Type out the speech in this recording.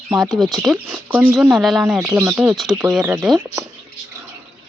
மாற்றி வச்சுட்டு கொஞ்சம் நிழலான இடத்துல மட்டும் வச்சுட்டு போயிடுறது.